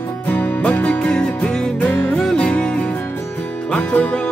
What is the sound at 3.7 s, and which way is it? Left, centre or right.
Music, left.